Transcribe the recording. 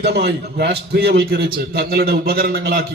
രാഷ്ട്രീയവൽക്കരിച്ച് തങ്ങളുടെ ഉപകരണങ്ങളാക്കി.